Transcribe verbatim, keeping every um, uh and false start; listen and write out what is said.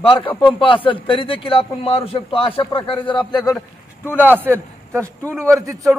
बारका pump असेल तरी देखील आपण मारू शकतो. अशा प्रकारे जर आपल्याकडे स्टूल असेल तर स्टूलवरती चढून.